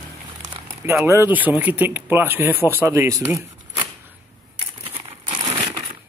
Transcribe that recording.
Galera do céu, mas que tem plástico reforçado esse, viu?